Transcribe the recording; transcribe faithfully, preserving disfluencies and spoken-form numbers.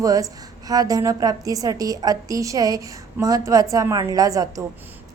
दिवस हा धनप्राप्तीसाठी अतिशय महत्त्वाचा मानला जातो.